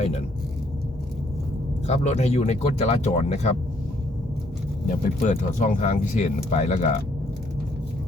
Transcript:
นั่น ขับรถให้อยู่ในกฎจราจรนะครับ อย่าไปเปิดช่องทางพิเศษไปแล้วก็